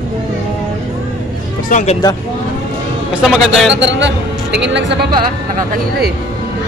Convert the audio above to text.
Basta ang ganda. Basta maganda yun. Tara na. Tingin lang sa baba ah. Nakakahila eh.